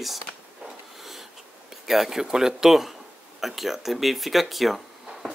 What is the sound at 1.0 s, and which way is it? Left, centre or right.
Wheeze, centre.